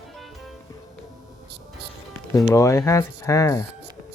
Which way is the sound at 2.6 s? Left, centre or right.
Centre.